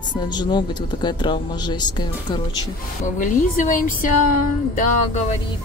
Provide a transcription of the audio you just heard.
Же ноготь, вот такая травма, жесть, короче. Мы вылизываемся, да, говорит.